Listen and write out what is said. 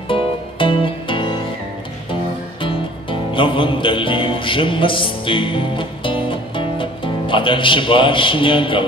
Но вон вдали уже мосты, а дальше башня.